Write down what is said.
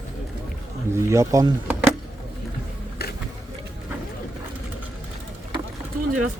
Japan. Tun Sie was.